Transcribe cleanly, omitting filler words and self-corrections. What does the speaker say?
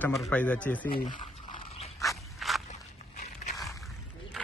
Customer price వచ్చేసి.